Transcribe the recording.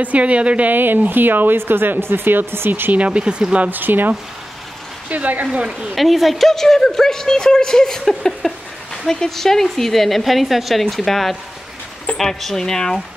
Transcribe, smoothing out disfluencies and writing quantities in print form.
Was here the other day, and he always goes out into the field to see Chino because he loves Chino. She's like, I'm going to eat. And he's like, don't you ever brush these horses? Like, it's shedding season, and Penny's not shedding too bad, actually, now.